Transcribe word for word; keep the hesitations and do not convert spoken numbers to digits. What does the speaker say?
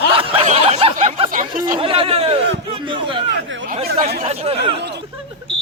아니 아니 아니. 다시 다시 다시 다시.